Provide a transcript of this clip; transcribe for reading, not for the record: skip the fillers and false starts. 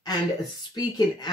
And speaking.